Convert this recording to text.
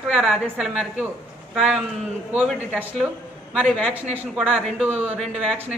గారి ఆదేశాల మేరకు కోవిడ్ టెస్టులు మరి వ్యాక్సినేషన్ కూడా రెండు వ్యాక్సినేషన్.